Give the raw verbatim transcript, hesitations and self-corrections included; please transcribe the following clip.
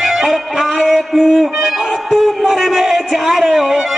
और काए को और तू मरवे जा रहे हो।